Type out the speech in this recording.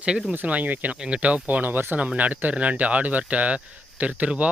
செகிட்டு machine வாங்கி வைக்கணும். எங்கிட்ட போன வருஷம் நம்ம நடுத்தர் நண்டு ஆடு வரட்ட தெரு தெருவா.